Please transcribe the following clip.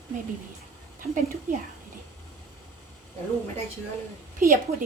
แม่บีบีทำเป็นทุกอย่างเลยดิ แต่ลูกไม่ได้เชื้อเลย พี่อย่าพูด